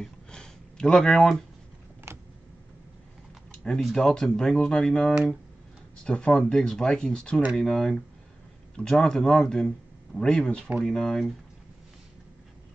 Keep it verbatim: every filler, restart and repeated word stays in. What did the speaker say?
Good luck, everyone. Andy Dalton, Bengals ninety-nine. Stefon Diggs, Vikings two ninety-nine. Jonathan Ogden, Ravens forty-nine.